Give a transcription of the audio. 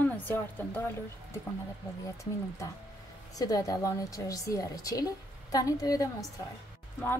Në zjarr të ndalur dikun edhe për 10 minuta. Si do e dalloni që është zier reçeli? Tani do ju demonstroj. Me anë.